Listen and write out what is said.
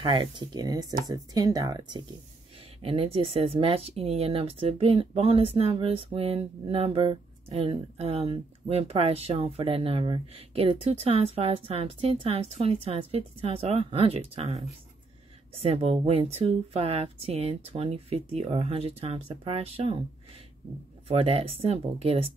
Entire ticket, and it says a $10 ticket. And it just says match any of your numbers to the bonus numbers, win number, and win prize shown for that number. Get it 2 times, 5 times, 10 times, 20 times, 50 times, or 100 times. Symbol, win 2, 5, 10, 20, 50, or 100 times the prize shown for that symbol. Get a